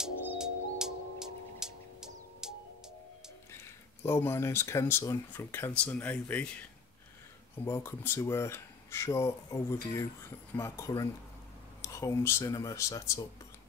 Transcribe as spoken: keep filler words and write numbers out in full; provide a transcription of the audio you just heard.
Hello, my name's Kenson from Kenson A V, and welcome to a short overview of my current home cinema setup.